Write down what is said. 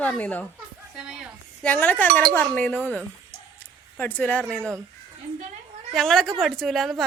പറഞ്ഞിരുന്നോ? ഞങ്ങളൊക്കെ അങ്ങനെ പറഞ്ഞിരുന്നോന്ന്, പഠിച്ചൂല പറഞ്ഞിരുന്നോ? ഞങ്ങളൊക്കെ പഠിച്ചൂലെന്ന്.